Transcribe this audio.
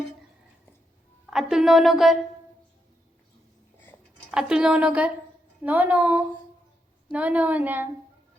Atul, no no कर. Atul, no no कर. No no no no म्हणा.